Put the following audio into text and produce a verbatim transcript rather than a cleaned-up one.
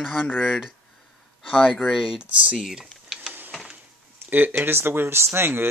hundred high grade seed. It, it is the weirdest thing.